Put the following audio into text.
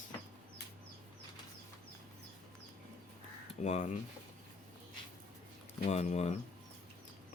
1 1 1।